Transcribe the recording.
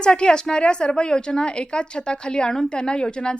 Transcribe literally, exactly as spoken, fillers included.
साठी असणाऱ्या सर्व योजना एकाच छताखाली आणून त्यांना योजनांचा.